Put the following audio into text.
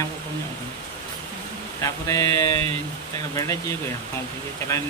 ᱠᱚ ᱠᱚᱢ ᱧᱚᱜ ᱠᱟᱱᱟ᱾ ᱛᱟᱨᱯᱚᱨᱮ ᱵᱮᱱᱰᱮᱡᱽ ᱤᱭᱟᱹ ᱠᱚ, ᱦᱚᱸ ᱴᱷᱤᱠ ᱜᱮᱭᱟ, ᱪᱟᱞᱟᱣᱮᱱ᱾